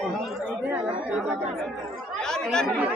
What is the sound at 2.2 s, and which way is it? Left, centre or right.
Speech, centre.